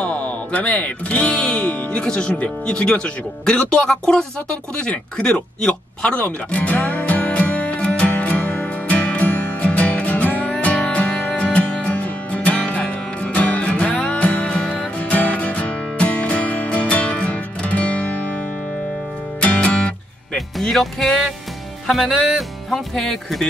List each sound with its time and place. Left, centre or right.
0.0 s speech: left
8.1 s music: left
19.4 s music: left
20.3 s music: centre
21.8 s speech: centre